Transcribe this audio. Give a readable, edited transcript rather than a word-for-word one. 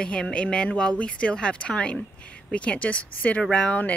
Him, amen, while we still have time. We can't just sit around.